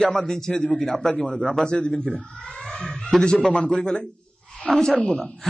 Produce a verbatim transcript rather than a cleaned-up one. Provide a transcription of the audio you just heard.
আমার দিন ছেড়ে দিব কিনা? আপনারা কি মনে করেন? আপনারা ছেড়ে দিবেন কিনা? যদি সে প্রমাণ করে ফেলে, আমি ছাড়বো না।